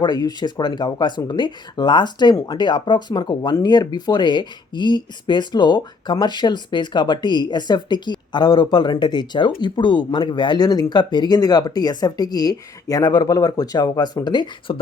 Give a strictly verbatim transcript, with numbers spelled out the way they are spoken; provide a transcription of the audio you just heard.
కూడా యూజ్ చేసుకోవడానికి అవకాశం ఉంటుంది. లాస్ట్ టైం అంటే అప్రాక్స్ మనకు one year before ఈ స్పేస్లో కమర్షియల్ స్పేస్ కాబట్టి ఎస్ఎఫ్టీకి అరవై రూపాయలు రెంట్ అయితే ఇచ్చారు. ఇప్పుడు మనకి వాల్యూ అనేది ఇంకా పెరిగింది కాబట్టి ఎస్ఎఫ్టీకి ఎనభై రూపాయల వరకు వచ్చే అవకాశం ఉంటుంది. సో.